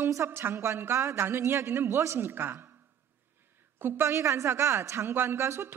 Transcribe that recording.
이종섭 장관과 나눈 이야기는 무엇입니까? 국방위 간사가 장관과 소통